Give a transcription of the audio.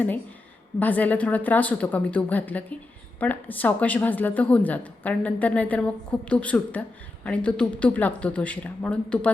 नाही, भाजायला थोडा त्रास होतो कमी तूप घातलं की, पण सावकाश भाजला तर होऊन जातो, कारण नंतर नाहीतर मग खूप तूप सुटतं आणि तो तूप तूप लागतो तो शिरा, म्हणून तुपात.